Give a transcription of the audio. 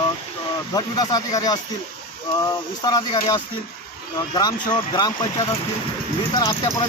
गट विकास अधिकारी असतील, विस्तार अधिकारी असतील, ग्रामसेवक, ग्रामपंचायत असतील, मी तर आत्तापर्यंत.